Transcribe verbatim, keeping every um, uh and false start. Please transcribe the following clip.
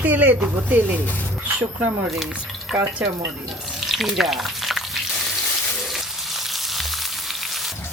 তেলে দিব, তেলে শুকনো মরিচ, কাঁচা মরিচ, জিরা।